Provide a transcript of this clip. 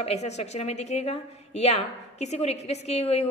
ऐसा स्ट्रक्चर हमें दिखेगा, या किसी को रिक्वेस्ट की गई हो।